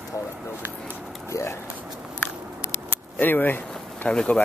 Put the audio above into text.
Tall that building is. Yeah. Anyway, time to go back.